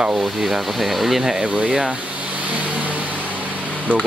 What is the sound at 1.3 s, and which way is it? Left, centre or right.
Speech, right.